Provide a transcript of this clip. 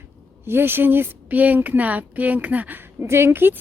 Jesień jest piękna, piękna. Dzięki.